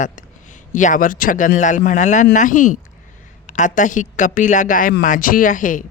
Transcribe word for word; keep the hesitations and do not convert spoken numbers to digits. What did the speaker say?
यावर छगनलाल म्हणाला, नाही, आता ही कपिला गाय माझी आहे.